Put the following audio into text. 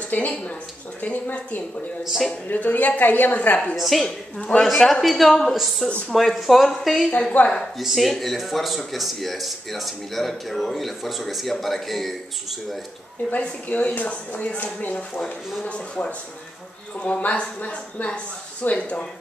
Sostenés más tiempo levantado. Sí. El otro día caía más rápido. Sí, más rápido, muy fuerte. Tal cual. Y el esfuerzo que hacía era similar al que hago hoy, el esfuerzo que hacía para que suceda esto. Me parece que hoy haces menos esfuerzo, como más suelto.